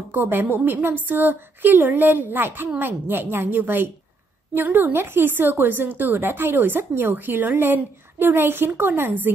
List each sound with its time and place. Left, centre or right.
0.1 s a woman's voice: right